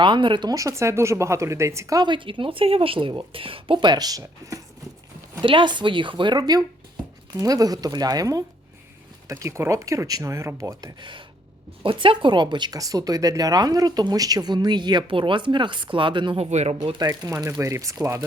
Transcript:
Ранери, тому що це дуже багато людей цікавить, і, ну, це є важливо. По-перше, для своїх виробів ми виготовляємо такі коробки ручної роботи. Оця коробочка суто йде для ранеру, тому що вони є по розмірах складеного виробу, так як у мене виріб складений.